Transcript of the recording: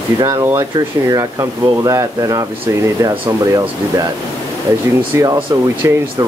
If you're not an electrician, you're not comfortable with that, then obviously you need to have somebody else do that. As you can see also, we changed the